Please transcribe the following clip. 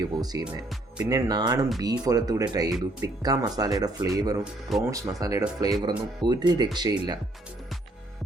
Post ചെയ്യുന്നത്. പിന്നെ നാണും beef ഒലത്തൂടെ try ചെയ്തു. ടിക്ക മസാലയുടെ ഫ്ലേവറും പ്രോൺസ് മസാലയുടെ ഫ്ലേവറൊന്നും ഒരു രക്ഷയില്ല.